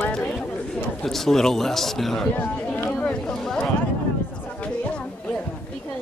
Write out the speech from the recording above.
It's a little less now.